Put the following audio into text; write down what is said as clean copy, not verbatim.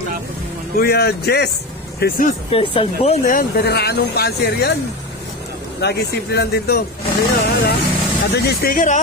Kuya Jess Jesus Salbon, ayan, veteranong panser yan. Lagi simple lang din to. Ayan, ha. Andun yung sticker ha.